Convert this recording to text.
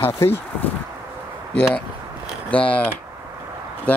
Happy? Yeah, there.